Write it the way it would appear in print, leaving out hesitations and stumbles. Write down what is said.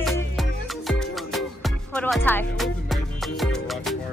What about Ty? It was amazing, just the rough part.